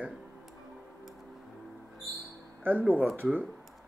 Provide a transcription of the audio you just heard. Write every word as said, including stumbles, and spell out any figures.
El-lugatu.